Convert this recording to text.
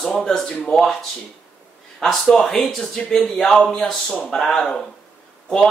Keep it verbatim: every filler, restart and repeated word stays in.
Ondas de morte, as torrentes de Belial me assombraram.